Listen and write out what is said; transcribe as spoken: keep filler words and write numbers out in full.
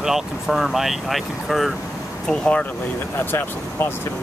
But I'll confirm, I, I concur full-heartedly that that's absolutely positively.